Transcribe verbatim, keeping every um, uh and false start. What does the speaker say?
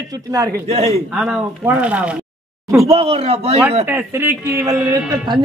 சுட்டினார்கள். ஆனா அவன் கோழடாவன். கோட்டை சிறைக்கு இவள்.